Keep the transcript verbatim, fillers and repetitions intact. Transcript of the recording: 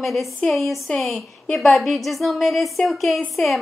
Merecia isso, hein? E Babi diz: não mereceu quem, Sema?